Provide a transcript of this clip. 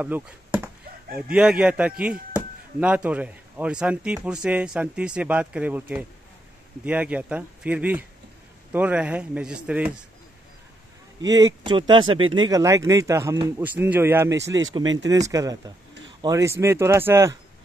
आप लोग दिया गया था कि ना तोड़े और शांतिपुर से शांति से बात करें बोल के दिया गया था, फिर भी तोड़ रहा है मजिस्ट्रेट। ये एक छोटा सा बैठने का लायक नहीं था, हम उस दिन जो यहाँ में इसलिए इसको मेंटेनेंस कर रहा था। और इसमें थोड़ा सा।